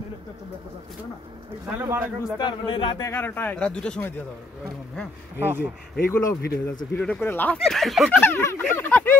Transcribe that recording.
তাহলে মানুষ বুঝতে পারবে না রাত 11টায়। রাত 2টার সময় দিয়ে দাও। হ্যাঁ, এই যে এইগুলো ভিডিও যাচ্ছে, ভিডিওটা করে লাভ।